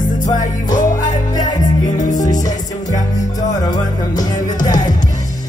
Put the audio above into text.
Твоего опять гонюсь за счастьем, которого нам не видать.